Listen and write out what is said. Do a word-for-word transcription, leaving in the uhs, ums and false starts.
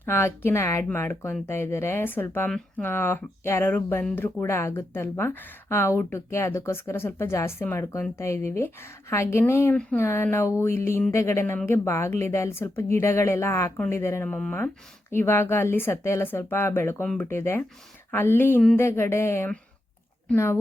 ಅಕ್ಕಿನ ಆ್ಯಡ್ ಮಾಡ್ಕೊತಾ ಇದ್ದಾರೆ. ಸ್ವಲ್ಪ ಯಾರು ಬಂದರೂ ಕೂಡ ಆಗುತ್ತಲ್ವ ಊಟಕ್ಕೆ, ಅದಕ್ಕೋಸ್ಕರ ಸ್ವಲ್ಪ ಜಾಸ್ತಿ ಮಾಡ್ಕೊತಾ ಇದ್ದೀವಿ. ಹಾಗೆಯೇ ನಾವು ಇಲ್ಲಿ ಹಿಂದೆಗಡೆ ನಮಗೆ ಬಾಗಿಲಿದೆ, ಅಲ್ಲಿ ಸ್ವಲ್ಪ ಗಿಡಗಳೆಲ್ಲ ಹಾಕ್ಕೊಂಡಿದ್ದಾರೆ ನಮ್ಮಮ್ಮ. ಇವಾಗ ಅಲ್ಲಿ ಸತ್ತೆ ಎಲ್ಲ ಸ್ವಲ್ಪ ಬೆಳ್ಕೊಂಬಿಟ್ಟಿದೆ. ಅಲ್ಲಿ ಹಿಂದೆಗಡೆ ನಾವು.